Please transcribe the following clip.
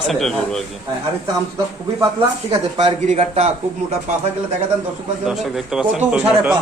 গরু আর কি। হ্যাঁ, আর এই চামচটা খুবই পাতলা, ঠিক আছে। পায়ের গিরিগাটটা খুব মোটা, পাছা গেলে দেখা দেন দর্শক দর্শক দেখতে পাচ্ছেন কত উষারে।